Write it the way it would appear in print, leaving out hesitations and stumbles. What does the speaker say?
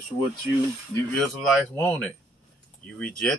What you Israelites wanted. You rejected.